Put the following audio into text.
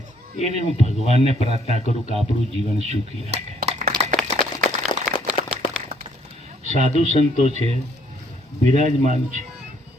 એવી હું ભગવાનને પ્રાર્થના કરું કે આપણું જીવન સુખી રાખે. સાધુ સંતો છે, બિરાજમાન છે.